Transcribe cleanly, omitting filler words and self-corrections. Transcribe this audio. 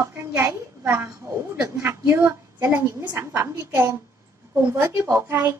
Hộp khăn giấy và hũ đựng hạt dưa sẽ là những cái sản phẩm đi kèm cùng với cái bộ khay.